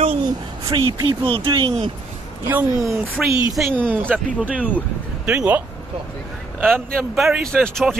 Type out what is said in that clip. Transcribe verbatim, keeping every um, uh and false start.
Young, free people doing young, free things that people do. Doing what? Totty. Um, yeah, Barry says totty.